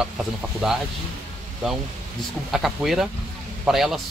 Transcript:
Fazendo faculdade. Então, a capoeira, para ela,